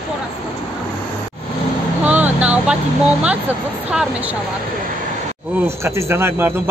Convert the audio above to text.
Ҳа, навбати мо омад, зиқ-зиқ сар мешавад. Уф, қати занак мардум.